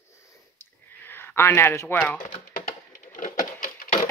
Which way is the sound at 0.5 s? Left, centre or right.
Left.